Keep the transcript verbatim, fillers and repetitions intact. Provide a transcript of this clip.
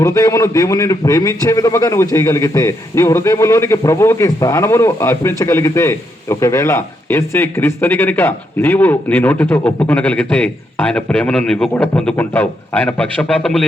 హృదయమును దేవునిని ప్రేమించే విధముగా నువ్వు చేయగలిగితే, నీ హృదయములోనికి ప్రభువుకి స్థానమును అర్పించగలిగితే, ఒకవేళ యేసే క్రీస్తుని గనుక నీవు నీ నోటితో ఒప్పుకొనగలిగితే, ఆయన ప్రేమను నువ్వు కూడా పొందుకుంటావు. ఆయన పక్షపాతము.